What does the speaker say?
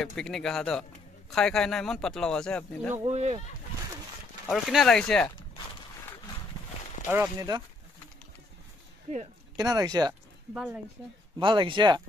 Picnic aha to. Khai khai na iman patla ase apni to. Aru kina lagise? Aru apni to? Kina lagise? Bhal lagise. Bhal lagise?